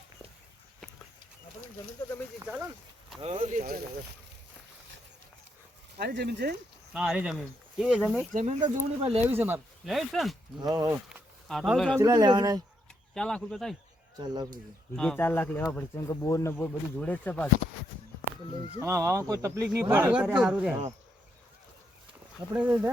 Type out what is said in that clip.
આપણે જમીન તો ગમે છે, ચાલે ને? આની જમીન છે? હા, હારી જમીન. કેવી જમીન? જમીન તો જોવું નહીં, પણ લેવી છે મારે. લેવી છે ને? હો. હા, તો લઈ લો. કેટલા લેવાના? 4 લાખ રૂપિયા થાય. 4 લાખ રૂપિયા. વીઘે 4 લાખ લેવા પડશે, કેમ કે બોર ને બોર બધું જોડે જ છે પાછું. લેવી છે. અમારા વાવામાં કોઈ તકલીફ નહીં પડે. કરે સારું રહે. આપણે.